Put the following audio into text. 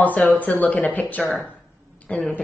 Also to look in a picture and